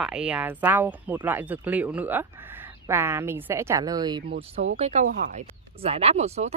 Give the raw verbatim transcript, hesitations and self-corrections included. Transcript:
Loại rau, một loại dược liệu nữa. Và mình sẽ trả lời một số cái câu hỏi, giải đáp một số.